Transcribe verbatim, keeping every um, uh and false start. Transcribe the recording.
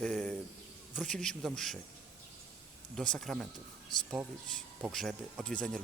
Wróciliśmy do mszy, do sakramentów, spowiedź, pogrzeby, odwiedzenie.